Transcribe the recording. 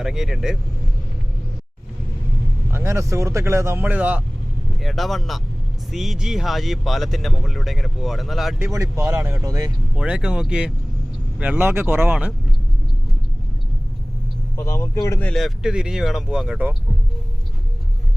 ഇറങ്ങിയിട്ടുണ്ട്. അങ്ങനെ സുഹൃത്തുക്കളെ, നമ്മളിതാ എടവണ്ണ CG Haji പാലത്തിന്റെ മുകളിലൂടെ ഇങ്ങനെ പോവാണ്. നല്ല അടിപൊളി പാലാണ് കേട്ടോ. അതേ പുഴയൊക്കെ നോക്കിയേ, വെള്ളമൊക്കെ കുറവാണ്. അപ്പോൾ നമുക്ക് ഇവിടുന്ന് ലെഫ്റ്റ് തിരിഞ്ഞ് വേണം പോവാൻ കേട്ടോ.